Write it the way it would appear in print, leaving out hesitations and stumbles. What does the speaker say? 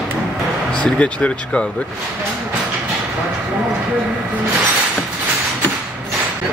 Silgeçleri çıkardık.